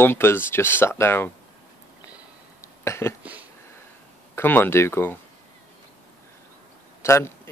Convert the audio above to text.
Lumpers just sat down. Come on, Dougal. Time.